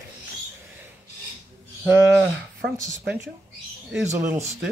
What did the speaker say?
Front suspension is a little stiff.